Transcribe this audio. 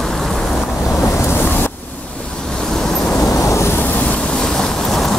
(no speech)